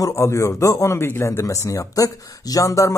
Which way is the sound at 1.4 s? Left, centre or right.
Left.